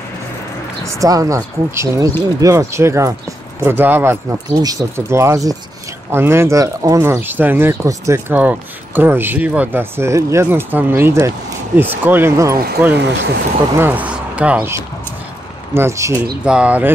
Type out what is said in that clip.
Stana, kuće, bilo čega prodavat, napuštat, odlazit, a ne da ono što je neko stekao kroz život, da se jednostavno ide iz koljena u koljeno, što se kod nas kaže. Znači, da.